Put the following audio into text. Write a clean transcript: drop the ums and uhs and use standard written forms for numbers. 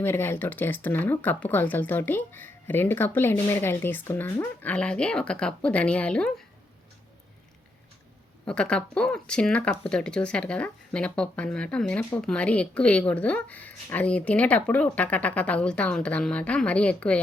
మిరగాయలతో చేస్తున్నాను. కప్పు కొలతలతోటి 2 కప్పులు ఎండుమిరగాయలు తీసుకున్నాను. అలాగే 1 కప్పు ధనియాలు, 1 కప్పు చిన్న కప్పుతోటి చూసారు కదా మినపప్పు అనమాట. మినపప్పు మరీ ఎక్కువ వేయకూడదు, అది తినేటప్పుడు టక టక తగులుతూ ఉంటుంది అనమాట. మరీ ఎక్కువ.